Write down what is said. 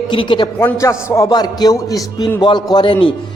ক্রিকেটে 50 ওভার কেউ স্পিন বল করেনি।